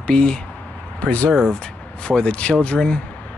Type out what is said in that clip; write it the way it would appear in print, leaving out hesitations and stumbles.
Be preserved for the children.